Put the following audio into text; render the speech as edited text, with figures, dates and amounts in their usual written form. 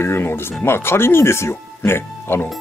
いうのをですね、まあ仮にですよ、ね、